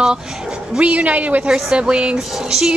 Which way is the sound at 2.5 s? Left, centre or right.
Centre.